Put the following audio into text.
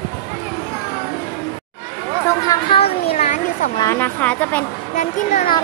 ตรงทางเข้าจะมีร้านอยู่สองร้านนะคะ จะเป็นดันกินโดนัท